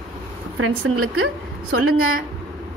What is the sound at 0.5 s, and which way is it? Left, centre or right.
Speech, right.